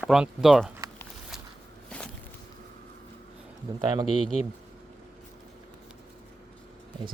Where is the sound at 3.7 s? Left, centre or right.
Centre.